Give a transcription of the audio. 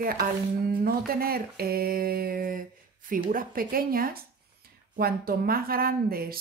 Al no tener figuras pequeñas, cuanto más grandes